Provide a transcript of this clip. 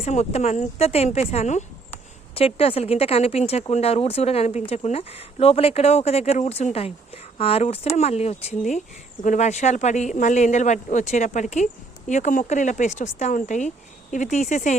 మొత్తం అంతా తెంపేశాను. చెట్టు అసలు గింత కనిపించకుండా, రూట్స్ కూడా కనిపించకుండా, లోపల ఎక్కడో ఒక దగ్గర రూట్స్ ఉంటాయి, ఆ రూట్స్తోనే మళ్ళీ వచ్చింది. కొన్ని వర్షాలు పడి మళ్ళీ ఎండలు వచ్చేటప్పటికి ఈ యొక్క మొక్కలు ఇలా పేస్ట్ వస్తూ ఉంటాయి. ఇవి తీసేసే.